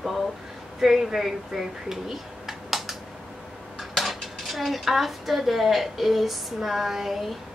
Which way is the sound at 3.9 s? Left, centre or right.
Centre.